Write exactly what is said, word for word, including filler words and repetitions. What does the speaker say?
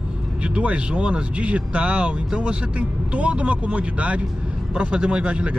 De duas zonas, digital, então você tem toda uma comodidade para fazer uma viagem legal.